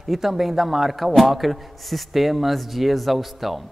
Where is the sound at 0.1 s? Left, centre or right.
Centre.